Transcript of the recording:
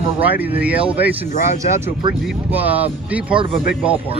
Righty that he elevates and drives out to a pretty deep part of a big ballpark.